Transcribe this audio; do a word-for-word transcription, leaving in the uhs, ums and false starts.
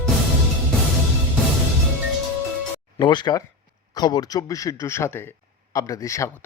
নমস্কার, খবর চব্বিশ ইন্টুর সাথে আপনাদের স্বাগত।